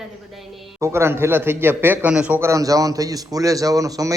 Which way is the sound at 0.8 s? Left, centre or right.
Centre.